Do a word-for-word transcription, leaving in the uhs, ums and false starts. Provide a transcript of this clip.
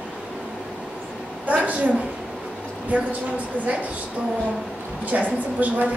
Также я хочу вам сказать, что участницам пожелать.